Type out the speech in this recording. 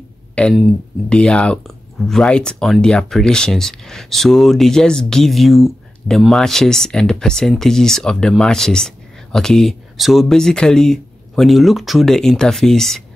and they are right on their predictions. So they just give you the matches and the percentages of the matches. Okay, so basically when you look through the interface,